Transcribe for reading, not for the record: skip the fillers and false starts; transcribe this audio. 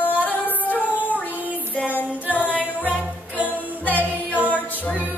Lot of stories and I reckon they are true.